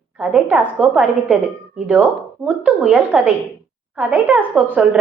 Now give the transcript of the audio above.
கதைடாஸ்கோப் அறிவித்தது. இதோ முத்து முயல் கதை. கதைடாஸ்கோப் சொல்ற.